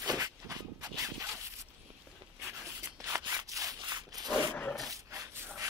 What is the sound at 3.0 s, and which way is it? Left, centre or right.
Scissors, right.